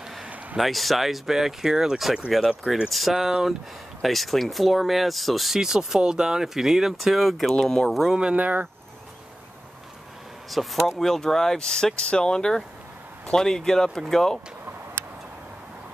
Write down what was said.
Nice size back here. Looks like we got upgraded sound. Nice clean floor mats. Those seats will fold down if you need them to. Get a little more room in there. It's a front wheel drive, 6-cylinder. Plenty to get up and go.